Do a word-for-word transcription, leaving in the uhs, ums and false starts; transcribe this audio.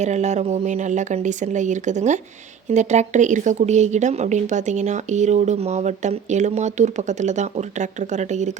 எல்லாம் ரொம்பவுமே நல்ல கண்டிஷனில் இருக்குதுங்க. இந்த டிராக்டர் இருக்கக்கூடிய இடம் அப்படின்னு பார்த்தீங்கன்னா ஈரோடு மாவட்டம் எழுமாத்தூர் பக்கத்தில் தான் ஒரு டிராக்டர் கரெக்டாக இருக்குது.